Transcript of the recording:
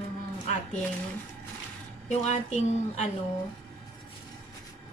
Yung ating ano.